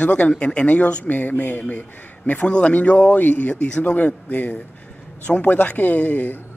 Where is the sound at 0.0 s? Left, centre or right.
Left.